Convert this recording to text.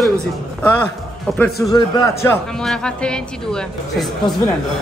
Così. Ah, ho perso l'uso delle braccia. Amore, fatte 22. Sto svenendo.